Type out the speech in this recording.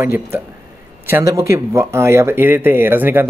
అని చెప్తా. చంద్రముఖి ఏదైతే రజనీకాంత్.